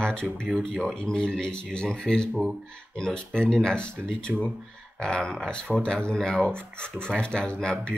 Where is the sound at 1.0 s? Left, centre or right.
Centre.